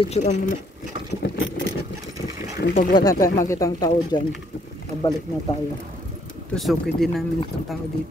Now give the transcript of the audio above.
Diretso lang muna. Kung pag wala tayong makitang tao dyan, pabalik na tayo. Ito, suki din namin itong tao dito.